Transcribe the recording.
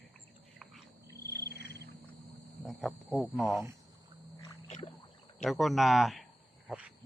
นะครับโคกหนอง แล้วก็นาครับ